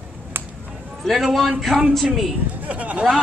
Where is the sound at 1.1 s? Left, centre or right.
Centre.